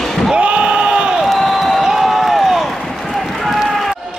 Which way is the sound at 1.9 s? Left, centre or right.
Centre.